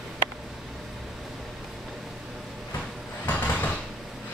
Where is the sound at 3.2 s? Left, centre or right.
Left.